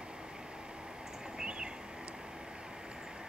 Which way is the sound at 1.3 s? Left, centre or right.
Right.